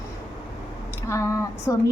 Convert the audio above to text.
so మీ